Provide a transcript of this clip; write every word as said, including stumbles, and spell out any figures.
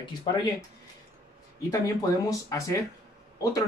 X, para Y. Y también podemos hacer otro.